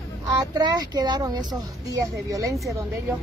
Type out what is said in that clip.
Atrás quedaron esos días de violencia donde ellos